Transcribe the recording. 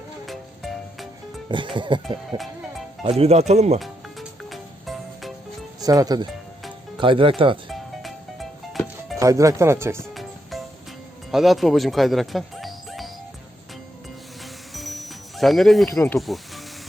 Hadi bir daha atalım mı? Sen at hadi. Kaydıraktan at. Kaydıraktan atacaksın. Hadi at babacığım kaydıraktan. Sen nereye götürüyorsun topu?